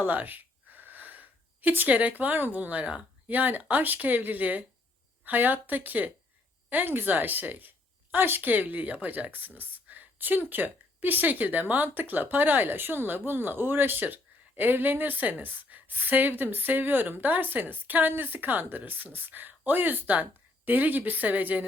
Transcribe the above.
Hiç gerek var mı bunlara? Yani aşk evliliği hayattaki en güzel şey. Aşk evliliği yapacaksınız. Çünkü bir şekilde mantıkla, parayla, şunla bununla uğraşır, evlenirseniz, sevdim, seviyorum derseniz kendinizi kandırırsınız. O yüzden deli gibi seveceğiniz